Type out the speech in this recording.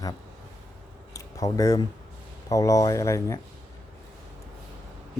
ครับ เพลาเดิมเพลาลอยอะไรอย่างเงี้ย